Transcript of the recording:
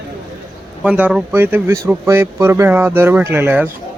15 रुपये ते 20 रुपये पर भेळा दर भेटलेला आहे आज.